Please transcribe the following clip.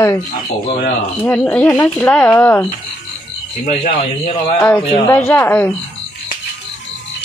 Giờ nó chỉ lấy Chỉ lấy ra, chỉ lấy ra.